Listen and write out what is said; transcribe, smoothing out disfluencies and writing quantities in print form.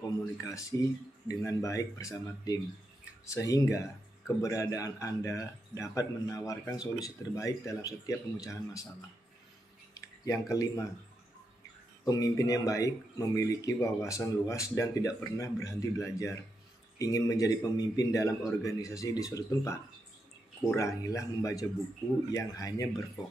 Komunikasi dengan baik bersama tim, sehingga keberadaan Anda dapat menawarkan solusi terbaik dalam setiap pemecahan masalah. Yang kelima, pemimpin yang baik memiliki wawasan luas dan tidak pernah berhenti belajar. Ingin menjadi pemimpin dalam organisasi di suatu tempat? Kurangilah membaca buku yang hanya berfokus.